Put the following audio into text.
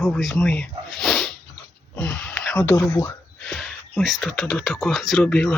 Візьму і одорву. Ось тут тако зробила.